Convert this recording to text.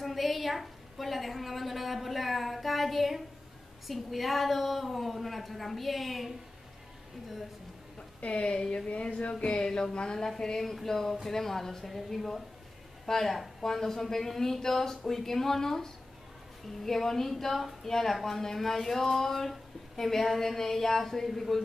De ella, pues la dejan abandonada por la calle, sin cuidado, o no la tratan bien y todo eso. Yo pienso que los humanos los queremos a los seres vivos para cuando son pequeñitos, uy, qué monos, y qué bonito, y ahora cuando es mayor empieza a tener ya su dificultad.